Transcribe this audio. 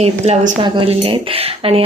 हे ब्लाऊज मागवलेले आहेत आणि.